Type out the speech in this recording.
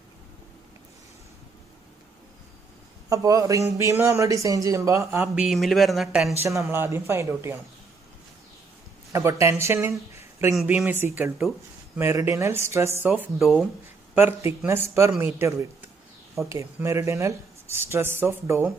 അപ്പോൾ ring beam നമ്മൾ design ചെയ്യുമ്പോൾ ആ ബീമിൽ വരുന്ന ടെൻഷൻ നമ്മൾ ആദ്യം ഫൈൻഡ് ഔട്ട് ചെയ്യണം. അപ്പോൾ tension in ring beam is equal to meridional stress of dome per thickness per metre width. Okay, meridional stress of dome.